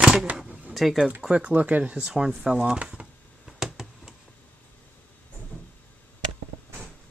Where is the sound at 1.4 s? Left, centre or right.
Right.